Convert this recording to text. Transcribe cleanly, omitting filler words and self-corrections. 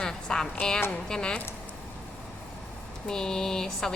3 แอมป์ใช่ไหม มีส